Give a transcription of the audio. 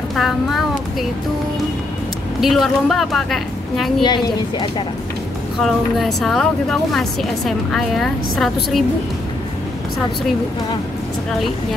Pertama waktu itu di luar lomba apa kayak nyanyi aja? Ngisi acara. Kalau nggak salah waktu itu aku masih SMA ya, 100.000 sekali.